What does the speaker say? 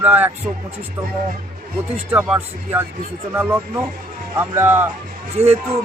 আমরা 125তম প্রতিষ্ঠা বার্ষিকী আজকে সূচনা লগ্ন। আমরা যেহেতু